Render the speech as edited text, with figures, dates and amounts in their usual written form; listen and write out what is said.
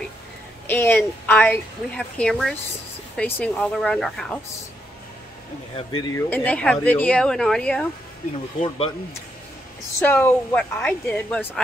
And we have cameras facing all around our house. And they have video. And they have video and audio. And a record button. So what I did was